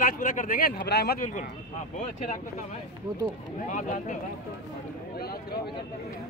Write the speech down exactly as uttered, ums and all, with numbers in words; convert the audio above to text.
इलाज पूरा कर देंगे, घबराए मत बिल्कुल। हाँ, बहुत अच्छे डॉक्टर साहब हैं वो तो। आप जानते हो।